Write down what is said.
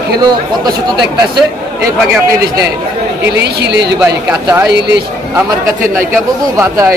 খেলো পদ্মা সেতু দেখতেছে, এই ফাঁকে আপনি ইলিশ নেয়। ইলিশ ইলিশ ভাই কাঁচা ইলিশ, আমার কাছে নাইকা বাবু ভাজা।